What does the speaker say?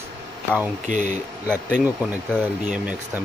Aunque la tengo conectada al DMX también.